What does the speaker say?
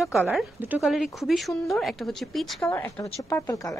Colour, দুটো কালারই খুবই সুন্দর, একটা হচ্ছে পিচ কালার, একটা হচ্ছে পার্পল কালার।